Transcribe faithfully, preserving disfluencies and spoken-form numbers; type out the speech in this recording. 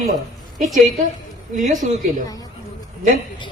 हे चरित्र लिहिणं सुरू केलं.